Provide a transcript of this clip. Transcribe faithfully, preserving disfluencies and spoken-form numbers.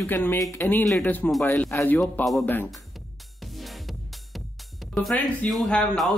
You can make any latest mobile as your power bank. So friends, you have now